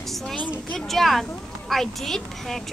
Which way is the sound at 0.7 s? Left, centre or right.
Centre.